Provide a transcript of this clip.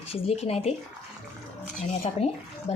शिजली की नाही ते. आणि आता आपण हे बंद.